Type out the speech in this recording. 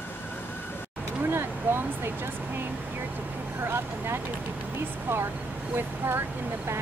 Bruna Gomes, they just came here to pick her up, and that is the police car with her in the back.